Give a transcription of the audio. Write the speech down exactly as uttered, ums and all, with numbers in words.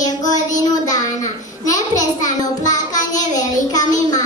Godinu dana. Neprestano plakanje velika mi mama.